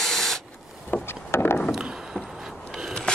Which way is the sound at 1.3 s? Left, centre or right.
Left.